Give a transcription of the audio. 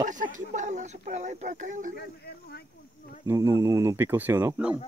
Passa aqui, balança pra lá e pra cá. Não pica o senhor, não? Não.